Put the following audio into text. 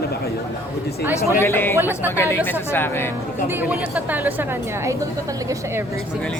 Na ba kayo? Would you say Ay, Mas magaling, mas magaling walang tatalo na siya sa akin. Hindi, walang tatalo sa kanya. Idol ko talaga siya ever since. Magaling.